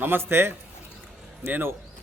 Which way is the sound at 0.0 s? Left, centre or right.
Right.